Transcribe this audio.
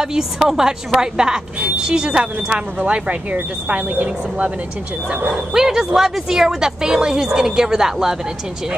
Love you so much right back. She's just having the time of her life right here, just finally getting some love and attention. So we would just love to see her with a family who's going to give her that love and attention.